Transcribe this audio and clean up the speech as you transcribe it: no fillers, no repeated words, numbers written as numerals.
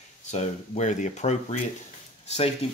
So wear the appropriate safety.